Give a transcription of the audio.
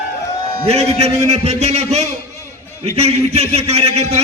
వేదిక మీద పెద్దలకు, ఇక్కడికి విచ్చేసే కార్యకర్తలు.